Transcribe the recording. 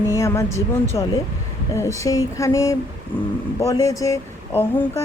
নিয়ে আমার জীবন চলে, সেইখানে বলে যে অহংকার।